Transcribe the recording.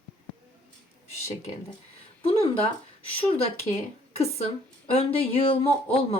Şu şekilde. Bunun da şuradaki kısım önde yığılma olmaması.